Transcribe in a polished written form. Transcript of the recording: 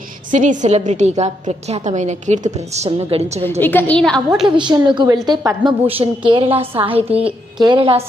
సినీ సెలబ్రిటీగా ప్రఖ్యాతమైన కీర్తి ప్రతిష్టలను గడించడం జరిగింది. ఇక ఈయన అవార్డుల విషయంలోకి వెళ్తే పద్మభూషణ్, కేరళ.